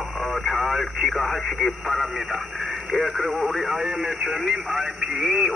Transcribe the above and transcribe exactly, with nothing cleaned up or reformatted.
어, 잘 귀가하시기 바랍니다. 예, 그리고 우리 아이엠에스엠님 아이피이.